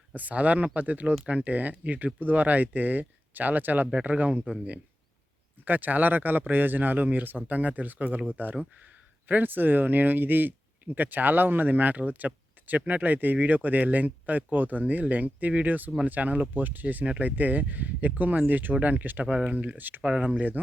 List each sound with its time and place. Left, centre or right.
0.1 s speech: right
5.6 s speech: right
9.3 s speech: right
20.0 s speech: right
20.2 s speech: right